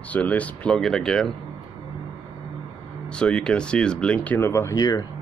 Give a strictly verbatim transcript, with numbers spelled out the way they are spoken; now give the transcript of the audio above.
So let's plug it again. So you can see it's blinking over here.